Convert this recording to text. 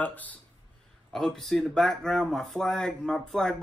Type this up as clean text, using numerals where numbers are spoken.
I hope you see in the background my flag. My flag.